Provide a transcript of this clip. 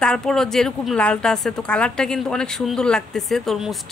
তারপরও যেরকম লালটা আছে, তো কালারটা কিন্তু অনেক সুন্দর লাগতেছে তরমুজটা।